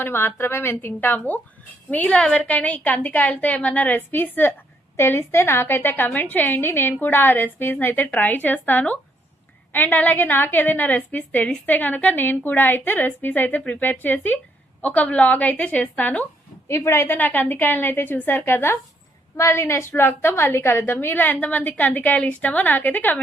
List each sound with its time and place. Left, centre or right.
0.0 s a woman's voice: left
16.6 s a woman's voice: left
17.1 s a woman's voice: left
19.4 s a woman's voice: left
19.9 s a woman's voice: left